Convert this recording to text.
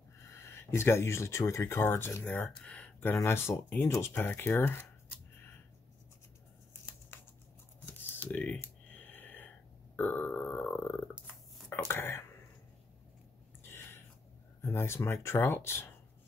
He's got usually 2 or 3 cards in there. Got a nice little Angels pack here. Let's see. Okay. A nice Mike Trout.